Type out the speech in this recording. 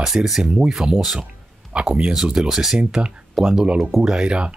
Hacerse muy famoso a comienzos de los 60, cuando la locura era